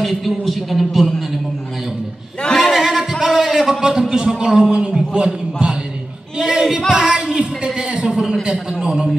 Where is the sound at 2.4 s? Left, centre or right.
Centre.